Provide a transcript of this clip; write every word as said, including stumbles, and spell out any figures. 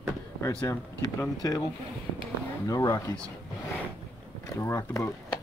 All right, Sam, keep it on the table. No rockies. Don't rock the boat.